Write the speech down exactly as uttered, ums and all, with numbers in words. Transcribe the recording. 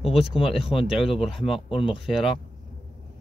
وبغيتكم الاخوان تدعوا له بالرحمة والمغفرة.